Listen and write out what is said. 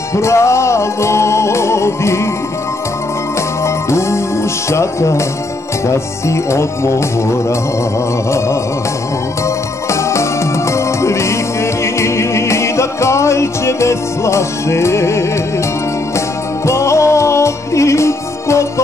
Бранови, душата да си одмора. Вихри да кајче веслаше, по Охридското.